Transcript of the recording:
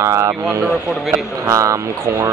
You wanted to record a video. Popcorn.